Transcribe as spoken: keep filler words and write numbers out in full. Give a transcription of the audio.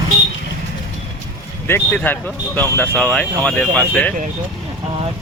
দেখতে থাকো তোমরা সবাই আমাদের পাশে। আর।